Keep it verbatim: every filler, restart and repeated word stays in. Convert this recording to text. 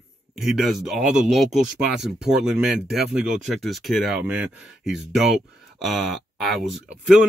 He does all the local spots in Portland, man. Definitely go check this kid out, man. He's dope. Uh, I was feeling